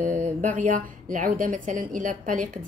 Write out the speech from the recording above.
باغية العودة مثلا إلى الطليق.